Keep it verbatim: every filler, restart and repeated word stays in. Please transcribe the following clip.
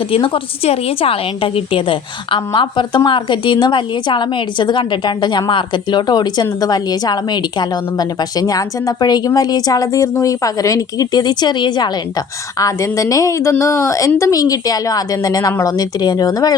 മാർക്കറ്റിൽ നിന്ന് കുറച്ച് ചെറിയ ചാളയുണ്ടാ കിട്ടിയത്. അമ്മ അപ്പുറത്ത് മാർക്കറ്റിൽ നിന്ന് വലിയ ചാള മേടിച്ചത് കണ്ടിട്ടാണ് ഞാൻ മാർക്കറ്റിലോട്ട് ഓടി ചെന്നത്, വലിയ ചാള മേടിക്കാമല്ലോ എന്നും പറഞ്ഞു. പക്ഷേ ഞാൻ ചെന്നപ്പോഴേക്കും വലിയ ചാള തീർന്നു പോയി. പകരം എനിക്ക് കിട്ടിയത് ഈ ചെറിയ ചാളയുണ്ടോ. ആദ്യം തന്നെ ഇതൊന്ന് എന്ത് മീൻ കിട്ടിയാലും ആദ്യം തന്നെ നമ്മളൊന്ന് ഇത്തിരി നേരം ഒന്ന് വെള്ളം.